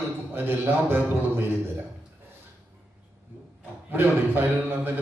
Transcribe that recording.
അതിന്റെ എല്ലാ പേപ്പറുകളും മെയിൽ ചെയ്ത് തരാം. ഇവിടെയുണ്ട് ഈ ഫയലുകളിനകത്ത്.